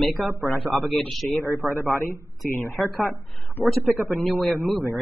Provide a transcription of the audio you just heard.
Makeup, or not feel obligated to shave every part of their body, to get a new haircut, or to pick up a new way of moving or